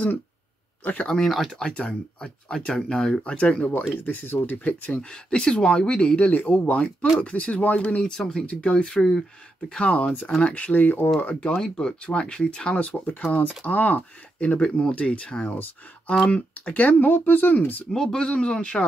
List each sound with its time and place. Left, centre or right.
1.0 s speech: centre
1.7 s speech: left
3.3 s speech: left
3.9 s speech: left
4.8 s speech: left
8.1 s speech: centre
9.7 s speech: left
11.4 s speech: centre; by 14.6 s left
14.6 s speech: centre; by 17.8 s left
17.9 s speech: centre